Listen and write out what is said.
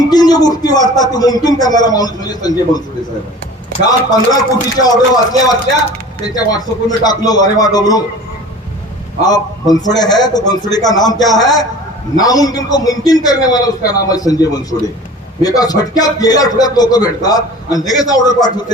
मुमकिन जे गोष्टी वाटतात ते मुमकिन करणारा माणूस म्हणजे संजय बनसोडे साहेब आहे. काल 15 कोटीच्या ऑर्डर वाचल्या वाचल्या त्यांच्या व्हॉट्सअपवर मी टाकलो, "अरे वा गबरू, आप बनसोडे है तो बनसोडे का नाम क्या है? नामुमकिन को मुमकिन करने वाला उसका नाम है संजय बनसोडे." एका झटक्यात गेल्या आठवड्यात लोक भेटतात आणि लगेच ऑर्डर पाठवते.